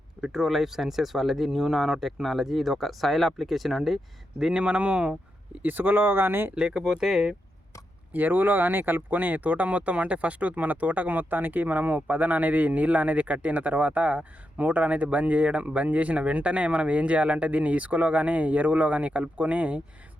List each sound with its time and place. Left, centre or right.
0.2 s speech: centre
4.5 s speech: right
5.6 s speech: right
6.6 s speech: centre
7.0 s speech: centre
8.1 s speech: right